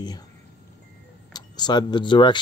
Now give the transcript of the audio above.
Side, the direction.